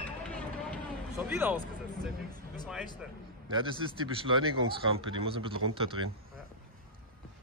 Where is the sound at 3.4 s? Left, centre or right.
Centre.